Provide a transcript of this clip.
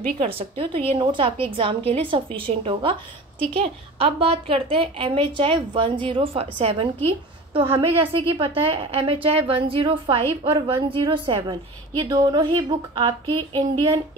भी कर सकते हो। तो ये नोट्स आपके एग्जाम के लिए सफिशिएंट होगा, ठीक है। अब बात करते हैं MHI 107 की। तो हमें जैसे कि पता है MHI 105 और 107 ये दोनों ही बुक आपकी इंडियन